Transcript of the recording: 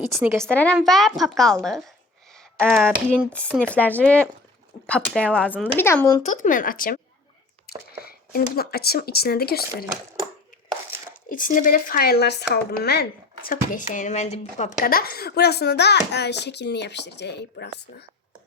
İçini göstərərəm və papka aldıq. Birinci sinifləri papkaya lazımdır. Bir dənə bunu tut, mən açım. İndi bunu açım, içinə də göstərim. İçində belə fayllar saldım mən. Çox qəşəngdir məncə bu papkada. Burasını da şəklini yapışdıracağıq burasına.